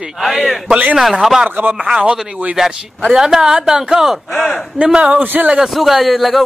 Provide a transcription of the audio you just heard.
Bal inaan habaar qaba maxaa hodan i weydaarshi. Aryaadhaha haddaan ka hor nimaa howshi laga sugaayay laga.